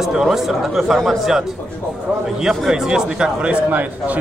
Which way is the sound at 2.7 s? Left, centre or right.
Centre.